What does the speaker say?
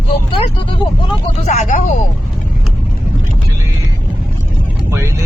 झोपतोयस तू? तू झोपू नको, तू जागा हो. ॲक्च्युली पहिले.